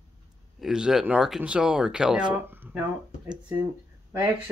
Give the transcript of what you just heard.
Is that in Arkansas or California? No, it's in, well, actually.